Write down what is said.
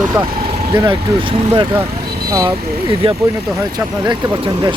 যেন একটু সুন্দর একটা এরিয়া পরিণত হয়েছে। আপনারা দেখতে পাচ্ছেন।